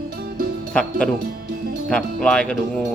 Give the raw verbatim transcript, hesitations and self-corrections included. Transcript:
ถักกระดูก ถักลายกระดูกงู